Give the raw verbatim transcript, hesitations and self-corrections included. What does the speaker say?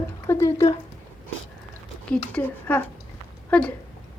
Hadi dön. Gitti. Ha. Hadi.